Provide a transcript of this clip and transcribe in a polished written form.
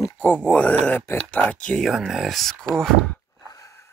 Coborâre pe Tache Ionescu.